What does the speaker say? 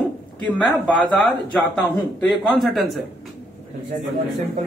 कि मैं बाजार जाता हूं, तो ये कौन सा टेंस है?